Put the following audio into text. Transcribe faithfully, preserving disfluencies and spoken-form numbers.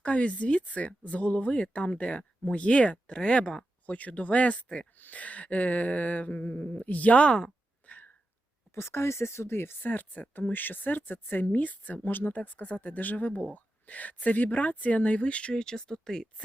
Опускаюсь звідси, з голови, там, де моє, треба, хочу довести, е, я опускаюся сюди, в серце, тому що серце – це місце, можна так сказати, де живе Бог. Це вібрація найвищої частоти.